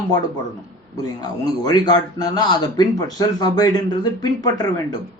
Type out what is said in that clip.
பாடுபடணும், புரியுங்களா? உனக்கு வழிகாட்டினா அதை செல்ஃப் அபைடுன்றது பின்பற்ற வேண்டும்.